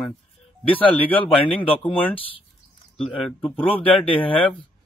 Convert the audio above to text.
These are legal binding documents to prove that they have.